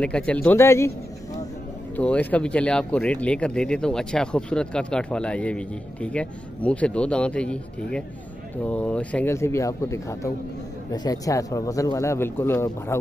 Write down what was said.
का चल दोंदा है जी, तो इसका भी चले आपको रेट लेकर दे देता हूँ। अच्छा खूबसूरत कद काठ वाला है ये भी जी, ठीक है। मुंह से दो दांत है जी, ठीक है। तो इस एंगल से भी आपको दिखाता हूँ। वैसे अच्छा है, थोड़ा वजन वाला है, बिल्कुल भरा।